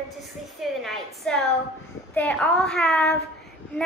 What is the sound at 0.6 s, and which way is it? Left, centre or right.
A woman's voice, centre.